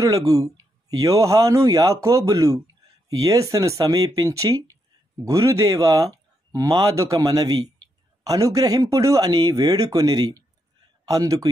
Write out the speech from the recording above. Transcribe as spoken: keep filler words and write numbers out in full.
సహోదరులగు యోహాను యాకోబులు యేసును సమీపించి, గురుదేవా, మాదొక మనవి అనుగ్రహింపుడు అని వేడుకొనిరి. అందుకు.